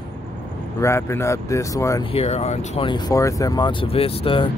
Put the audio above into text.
Wrapping up this one here on 24th and Montevista.